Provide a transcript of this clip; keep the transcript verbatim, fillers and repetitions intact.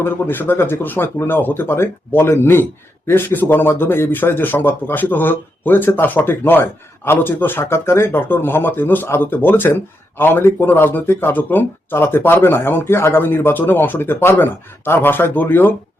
উপর নিষেধাজ্ঞা যে কোনো সময় তুলে নেওয়া হতে পারে বলেননি। বেশ কিছু গণমাধ্যমে এ বিষয়ে যে সংবাদ প্রকাশিত হয়েছে তা সঠিক নয়। আলোচিত সাক্ষাৎকারে ডক্টর মোহাম্মদ ইউনূস আদতে বলেছেন, আওয়ামী লীগ কোনো রাজনৈতিক কার্যক্রম চালাতে পারবে না, এমনকি আগামী নির্বাচনেও অংশ নিতে পারবে না। তার ভাষায় দলীয়।